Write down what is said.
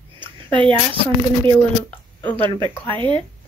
But yeah, so I'm gonna be a little bit quiet.